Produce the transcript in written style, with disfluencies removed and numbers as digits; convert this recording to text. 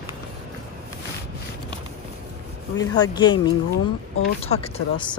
Vil ha gaming room og takterrasse.